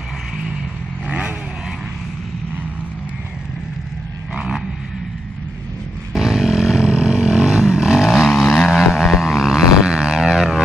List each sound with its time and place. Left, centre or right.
4.3 s a sound: centre
6.1 s vehicle: centre
8.1 s vehicle: centre
9.8 s music: centre